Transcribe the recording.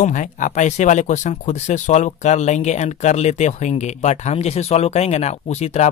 है, आप ऐसे वाले क्वेश्चन खुद से सॉल्व कर लेंगे एंड कर लेते होंगे, बट हम जैसे सॉल्व करेंगे ना उसी तरह।